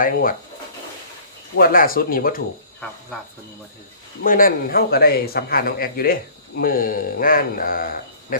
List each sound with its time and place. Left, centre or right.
0.0 s a man's voice: left
1.5 s a man's voice: left
4.2 s a man's voice: left